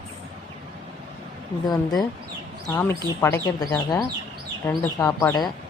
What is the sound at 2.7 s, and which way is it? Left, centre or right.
A man's voice, centre.